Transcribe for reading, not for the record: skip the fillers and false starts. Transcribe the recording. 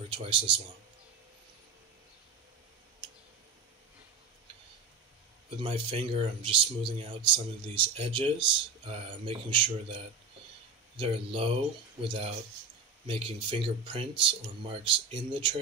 Twice as long. With my finger, I'm just smoothing out some of these edges, making sure that they're low without making fingerprints or marks in the tray.